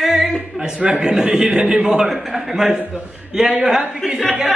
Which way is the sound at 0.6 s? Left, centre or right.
Right.